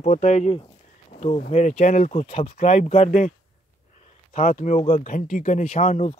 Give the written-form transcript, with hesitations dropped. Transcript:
होता है जी। तो मेरे चैनल को सब्सक्राइब कर दें, साथ में होगा घंटी का निशान, उसको।